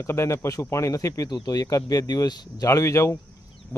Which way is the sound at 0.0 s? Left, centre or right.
Left.